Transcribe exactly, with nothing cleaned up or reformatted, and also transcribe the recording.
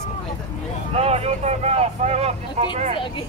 No, you turn now, fireworks in progress. Again.